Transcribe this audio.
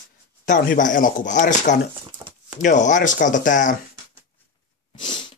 Tää on hyvä elokuva. Arskalta tää.